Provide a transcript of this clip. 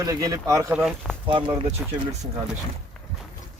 Böyle gelip arkadan farları da çekebilirsin kardeşim.